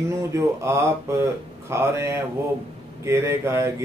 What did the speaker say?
जो आप खा रहे हैं वो केरे का है।